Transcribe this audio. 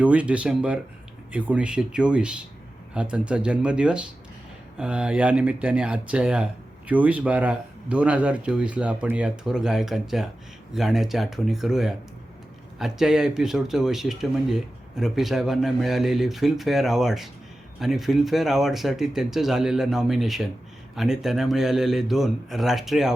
24 डिसेंबर 1924 हा त्यांचा जन्मदिवस. या निमित्ताने आजच्या या 24/12/2024ला आपण या थोर गायकांच्या गाण्याच्या आठवणी करूयात. आजच्या या एपिसोडचं वैशिष्ट्य म्हणजे रफी साहेबांना मिळालेले फिल्मफेअर अवॉर्ड्स आणि फिल्मफेअर अवॉर्डसाठी त्यांचं झालेलं नॉमिनेशन आणि त्यांना मिळालेले दोन राष्ट्रीय.